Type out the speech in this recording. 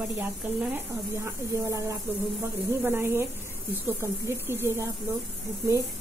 याद करना है। अब यहाँ ये वाला अगर आप लोग होमवर्क नहीं बनाए हैं इसको कंप्लीट कीजिएगा आप लोग बुक में।